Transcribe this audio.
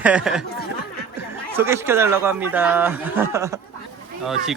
소개시켜달라고 합니다. 지금.